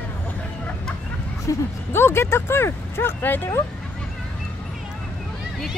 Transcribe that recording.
Go get the car. Truck right there. Oh. You